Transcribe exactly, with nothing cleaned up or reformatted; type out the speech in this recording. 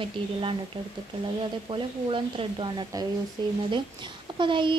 മെറ്റീരിയലാണ് കേട്ടോ എടുത്തിട്ടുള്ളത്. അതേപോലെ വൂളൻ ത്രെഡുമാണ് കേട്ടോ യൂസ് ചെയ്യുന്നത്. അപ്പോൾ അതാ ഈ.